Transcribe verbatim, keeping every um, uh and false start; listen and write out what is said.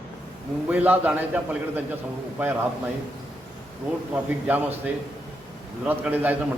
मुंबईला जाण्याच्या पलीकडे त्यांच्यासमोर उपाय राहत नाही. रोज ट्रॉफिक जाम असते. गुजरातकडे जायचं म्हटलं.